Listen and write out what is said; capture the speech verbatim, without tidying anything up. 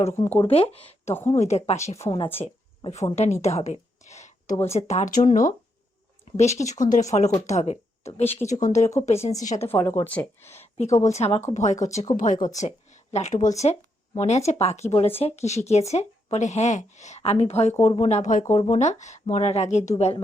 ওরকম করবে, তখন ওই দেখ পাশে ফোন আছে, ওই ফোনটা নিতে হবে। তো বলছে তার জন্য বেশ কিছুক্ষণ ধরে ফলো করতে হবে। তো বেশ কিছুক্ষণ ধরে খুব পেশেন্সের সাথে ফলো করছে। পিকো বলছে আমার খুব ভয় করছে, খুব ভয় করছে। লাট্টু বলছে মনে আছে পা কি বলেছে, কি শিখিয়েছে? বলে হ্যাঁ, আমি ভয় করব না, ভয় করব না, মরার আগে দুবেলা।